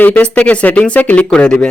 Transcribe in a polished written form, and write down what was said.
এই পেজ থেকে সেটিংসে ক্লিক করে দিবেন।